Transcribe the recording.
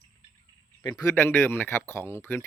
เป็นพืชดั้งเดิมนะครับของพื้น